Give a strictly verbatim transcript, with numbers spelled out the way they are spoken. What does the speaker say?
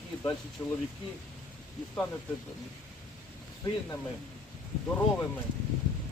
Далі чоловіки, і станете сильними, здоровими.